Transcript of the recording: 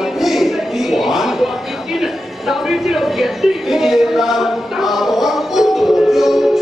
体委员，以及咱大安广播中。